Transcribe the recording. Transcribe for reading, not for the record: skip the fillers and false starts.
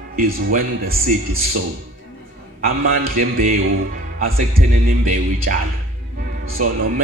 Is when the seed is sown. Amandla embewu asekuthenini imbewu itshalwe. So no.